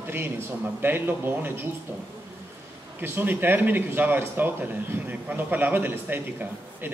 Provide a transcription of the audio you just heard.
Trini, insomma, bello, buono e giusto, che sono i termini che usava Aristotele quando parlava dell'estetica. Ed